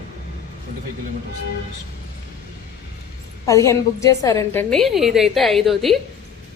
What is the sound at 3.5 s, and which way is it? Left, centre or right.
A woman's voice, centre.